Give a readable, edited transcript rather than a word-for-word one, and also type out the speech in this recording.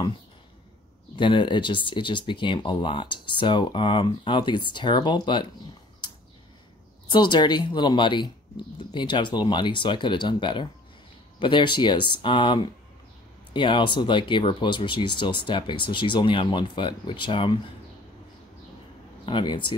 Then it just became a lot. So I don't think it's terrible, but it's a little dirty, a little muddy. The paint job's a little muddy, so I could have done better. But there she is. Yeah, I also like gave her a pose where she's still stepping, so she's only on one foot, which I don't know if you can see.